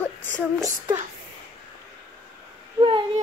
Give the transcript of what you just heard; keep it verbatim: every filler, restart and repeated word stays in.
Put some stuff ready.